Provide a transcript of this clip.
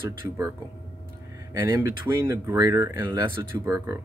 Tubercle. And in between the greater and lesser tubercle